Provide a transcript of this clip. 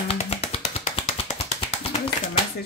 What is the message?